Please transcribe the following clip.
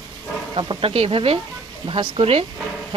কাপড়টাকে এভাবে ভাঁজ করে।